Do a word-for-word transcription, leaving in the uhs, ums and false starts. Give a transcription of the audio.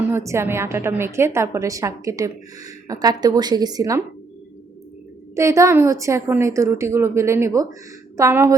হচ্ছে আমি আটাটা মেখে তারপরে শাক কেটে কাটতে বসে গেছিলাম। তো এই তো আমি হচ্ছে এখন এই তো রুটিগুলো বেলে নিব। তো আমার।